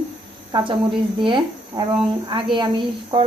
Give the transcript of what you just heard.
কাঁচামরিচ দিয়ে। এবং আগে আমি।